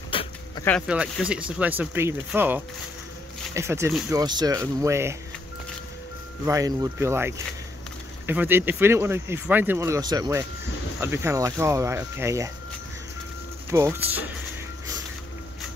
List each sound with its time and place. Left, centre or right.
0.1 s a sound: centre
0.7 s speech: centre
6.4 s speech: centre
13.7 s speech: centre